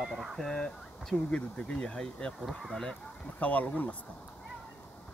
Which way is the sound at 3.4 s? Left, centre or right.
Centre.